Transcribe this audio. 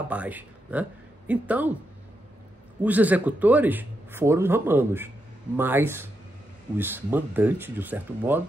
Barrabás, né? Então, os executores foram os romanos, mas os mandantes, de um certo modo,